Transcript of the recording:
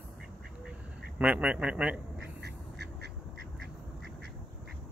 Meh, meh, meh, meh.